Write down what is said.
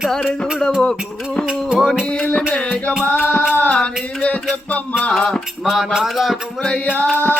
దారి చూడబోకు. ఓ నీలి మేఘమా నీవే చెప్పమ్మా మా నాదా కుమరయ్యా.